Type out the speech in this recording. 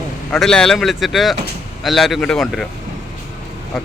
അവിടെ ലേലം വിളിച്ചിട്ട് എല്ലാവരും ഇങ്ങോട്ട് കൊണ്ടുവരും.